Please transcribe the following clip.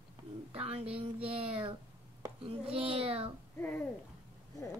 Dong zero and 0.